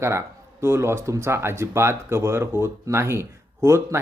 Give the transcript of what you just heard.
करा, तो लॉस तुमचा अजिबात कव्हर होत नाही, होत नाही.